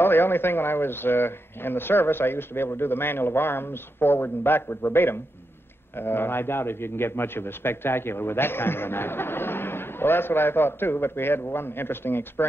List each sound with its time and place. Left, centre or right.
0.0 s a man's voice: left